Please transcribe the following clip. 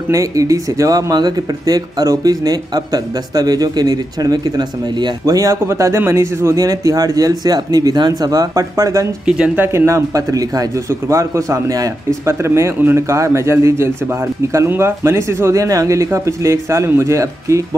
ने ईडी से जवाब मांगा कि प्रत्येक आरोपी ने अब तक दस्तावेजों के निरीक्षण में कितना समय लिया है। वहीं आपको बता दें, मनीष सिसोदिया ने तिहाड़ जेल से अपनी विधानसभा पटपड़गंज की जनता के नाम पत्र लिखा है, जो शुक्रवार को सामने आया। इस पत्र में उन्होंने कहा, मैं जल्द ही जेल से बाहर निकलूंगा। मनीष सिसोदिया ने आगे लिखा, पिछले एक साल में मुझे आपकी